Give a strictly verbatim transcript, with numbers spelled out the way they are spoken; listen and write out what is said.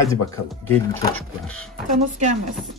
Hadi bakalım gelin çocuklar. Thanos gelmesin.